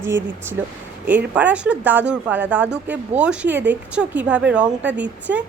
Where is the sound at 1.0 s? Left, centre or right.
Centre.